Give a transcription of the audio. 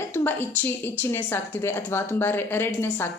ತುಂಬ ಇಚಿನೆಸ್ ಆಗ್ತಿದೆ ಅಥವಾ ತುಂಬ ರೆಡ್ನೆಸ್ ಆಗ್ತಿದೆ.